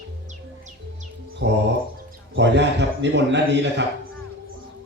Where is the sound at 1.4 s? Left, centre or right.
Right.